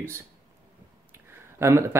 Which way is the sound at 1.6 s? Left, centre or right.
Right.